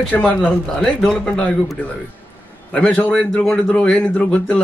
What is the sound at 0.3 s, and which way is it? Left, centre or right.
Speech, centre.